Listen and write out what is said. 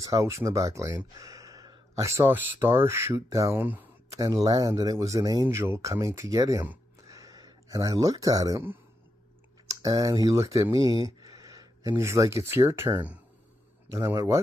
House in the back lane, I saw a star shoot down and land, and it was an angel coming to get him. And I looked at him, and he looked at me, and he's like, "It's your turn." And I went, "What?"